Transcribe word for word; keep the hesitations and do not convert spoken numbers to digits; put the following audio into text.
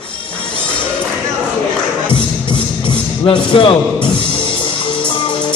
Let's go.